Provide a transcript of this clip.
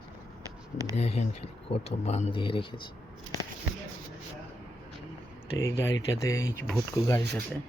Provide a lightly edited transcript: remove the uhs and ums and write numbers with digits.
দেখেন খালি কত বান দিয়ে রেখেছে। তো এই গাড়িটাতে, এই ভুটকু গাড়িটাতে।